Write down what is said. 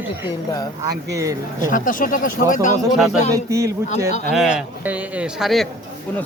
Uncle. 2700 টাকা সবাই দাম বলেছে। তিল বুঝছেন? হ্যাঁ। সাড়ে।